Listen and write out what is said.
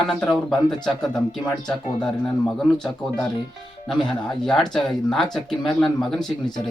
ಆನಂತರ ಅವ್ರು ಬಂದು ಚೆಕ್ ಧಮ್ಕಿ ಮಾಡಿ ಚೆಕ್ ಹೋದಾರಿ. ನನ್ನ ಮಗನೂ ಚೆಕ್ ಹೋದಾರಿ. ನಮ್ಮ ಎರಡು ನಾಲ್ಕು ಚೆಕ್ಕಿನ ಮ್ಯಾಗ ನನ್ನ ಮಗನ ಸಿಗ್ನೇಚರ್.